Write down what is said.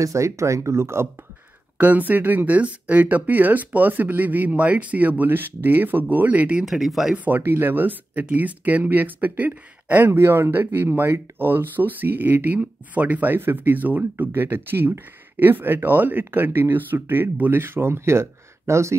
RSI trying to look up. Considering this, it appears possibly we might see a bullish day for gold. 1835.40 levels at least can be expected, and beyond that we might also see 1845.50 zone to get achieved if at all it continues to trade bullish from here. Now see,